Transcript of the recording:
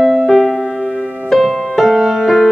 (no speech)